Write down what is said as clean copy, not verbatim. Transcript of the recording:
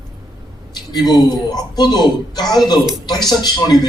ನೀವು ಅಪ್ಪುದು ಕಾಲ್ದು ಟ್ರೈಸೆಪ್ಸ್ ನೋಡಿದ್ದೀರಾ?